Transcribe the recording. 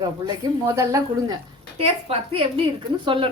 பிள்ளைக்கு முதல்ல கொடுங்க. டேஸ்ட் பார்த்து எப்படி இருக்குன்னு சொல்லணும்.